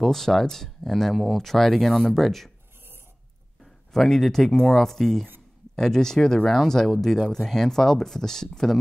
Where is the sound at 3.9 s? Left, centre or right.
Centre.